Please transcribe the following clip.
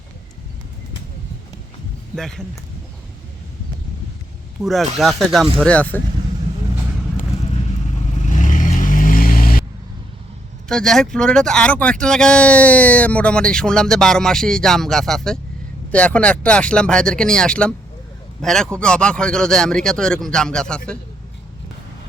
দেখেন পুরা গাছে জাম ধরে আছে। তো যাই হোক, ফ্লোরিডাতে আরও কয়েকটা জায়গায় মোটামুটি শুনলাম যে 12 মাসই জাম গাছ আছে। তো এখন একটা আসলাম, ভাইদেরকে নিয়ে আসলাম। ভাইরা খুবই অবাক হয়ে গেল যে আমেরিকাতেও এরকম জাম গাছ আছে।